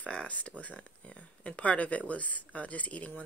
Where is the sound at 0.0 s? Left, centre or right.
Left.